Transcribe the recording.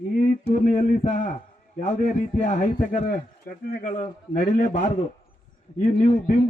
ಈ ಟೂರ್ನಿಯಲ್ಲಿ ಸಹ ಯಾವುದೇ ರೀತಿಯ ಅಹಿತಕರ ಘಟನೆಗಳು ನಡೀಲೇಬಾರದು. ಈ ನೀವು.